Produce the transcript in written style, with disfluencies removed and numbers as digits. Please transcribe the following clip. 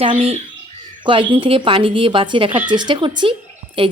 আমি কয়েকদিন থেকে পানি দিয়ে বাঁচিয়ে রাখার চেষ্টা করছি। এই।